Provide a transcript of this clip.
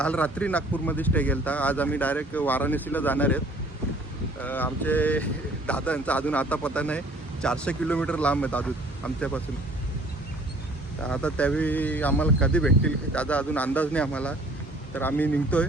काल रात्री नागपूरमध्ये स्टे केला. आज आम्ही डायरेक्ट वाराणसीला जाणार आहेत. आमचे दादांचा अजून आता पता नाही, 400 किलोमीटर लांब आहेत अजून आमच्यापासून. तर आता त्यावेळी आम्हाला कधी भेटतील त्याचा अजून अंदाज नाही आम्हाला. तर आम्ही निघतोय.